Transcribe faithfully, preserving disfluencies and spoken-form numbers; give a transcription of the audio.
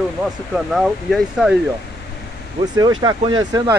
O nosso canal e é isso aí, ó. Você hoje está conhecendo a